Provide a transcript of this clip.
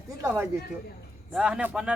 કેટલા વાગે થયો? 10 ને 15.